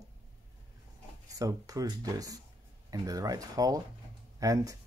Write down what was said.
So push this in the right hole and